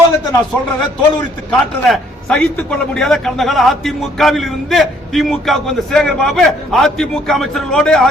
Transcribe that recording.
நான் சொல்றதை தோல் உரித்து காட்டுறத சகித்துக் கொள்ள முடியாத கடந்த கால அதிமுகவில் இருந்து திமுக வந்த சேகர் பாபு அதிமுக அமைச்சர்களோடு.